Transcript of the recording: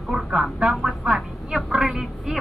Курган. Там мы с вами не пролетим.